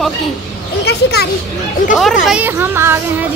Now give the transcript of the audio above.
इनका शिकारी, इनका और भाई हम आ गए हैं।